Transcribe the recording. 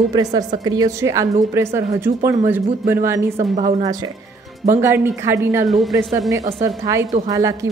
Pressure સક્રિય છે. આ લો પ્રેશર હજુ પણ મજબૂત બનવાની સંભાવના છે. બંગાળની ખાડીના લો પ્રેશરને અસર થાય તો હાલાકી.